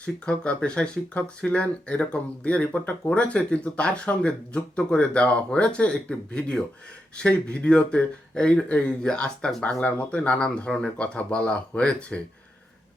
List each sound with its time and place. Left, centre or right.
0.0 s speech: centre